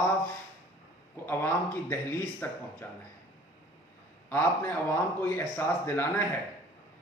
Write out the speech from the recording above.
को अवाम की दहलीज तक पहुंचाना है। आपने अवाम को ये एहसास दिलाना है।